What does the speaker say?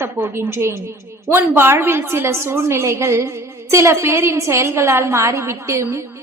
போகின்றேன். உன் வாழ்வில் சில சூழ்நிலைகள் சில பேரின் செயல்களால் மாறிவிட்டு.